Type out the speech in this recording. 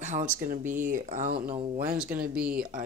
how it's gonna be. I don't know when it's gonna be.